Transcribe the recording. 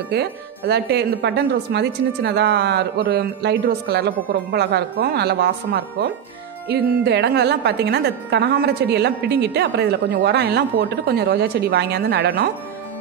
இருக்குது. அதாவது இந்த பட்டன் ரோஸ் மாதிரி சின்ன சின்னதாக ஒரு லைட் ரோஸ் கலரில் பூக்கும், ரொம்ப அழகாக இருக்கும், நல்லா வாசமாக இருக்கும். இந்த இடங்களெல்லாம் பார்த்தீங்கன்னா இந்த கனகாமர செடியெல்லாம் பிடுங்கிட்டு அப்புறம் இதில் கொஞ்சம் உரம் எல்லாம் போட்டுட்டு கொஞ்சம் ரோஜா செடி வாங்கியாந்து நடணும்.